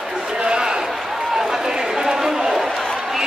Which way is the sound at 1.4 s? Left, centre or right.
Centre.